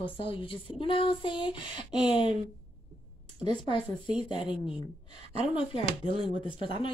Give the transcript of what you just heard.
Soul. You just, you know what I'm saying? And this person sees that in you. I don't know if you are dealing with this person. I know.